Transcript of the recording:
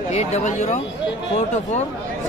800424.